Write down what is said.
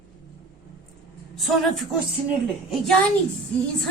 Sonra Fikoş sinirli. Yani insan.